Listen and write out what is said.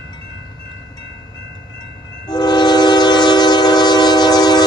(no speech)